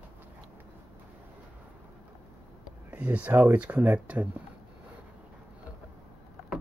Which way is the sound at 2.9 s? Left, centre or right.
Right.